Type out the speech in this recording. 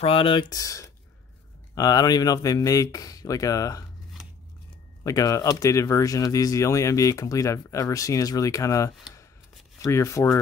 Product. I don't even know if they make like a updated version of these. The only NBA Complete I've ever seen is really kind of 3 or 4